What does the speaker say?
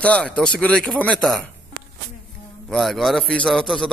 Tá, então segura aí que eu vou aumentar. Vai, agora eu fiz a outra.